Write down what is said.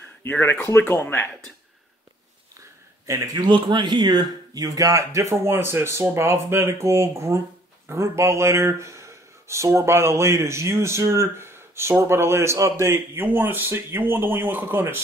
You're going to click on that. And if you look right here, you've got different ones that sort by alphabetical, group by letter, sort by the latest user, sort by the latest update. You want to see, you want the one you want to click on is